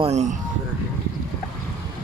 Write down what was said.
Morning.